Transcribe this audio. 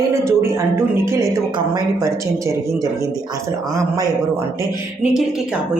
జోడి అంటూ నిఖిల్ అయితే ఒక అమ్మాయిని పరిచయం జరిగింది. అసలు ఆ అమ్మాయి ఎవరు అంటే నిఖిల్కి కాబోయే.